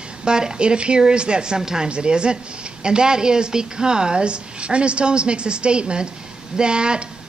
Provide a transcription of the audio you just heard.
But it appears that sometimes it isn't, and that is because Ernest Holmes makes a statement that